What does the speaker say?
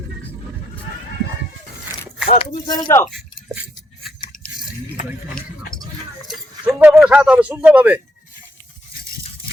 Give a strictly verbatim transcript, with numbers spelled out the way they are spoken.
হ্যাঁ, তুমি চলে যাও। সুন্দরভাবে সাজাতে হবে, সুন্দরভাবে।